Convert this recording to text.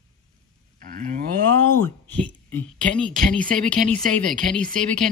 Oh, can he save it? Can he save it? Can he save it? Can